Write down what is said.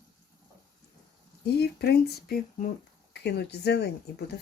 І, в принципі, кинуть зелень, і буде.